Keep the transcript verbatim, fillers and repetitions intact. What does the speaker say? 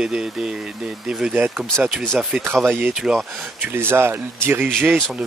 des, des, des, des vedettes comme ça, tu les as fait travailler, tu, leur, tu les as dirigés, ils sont devenus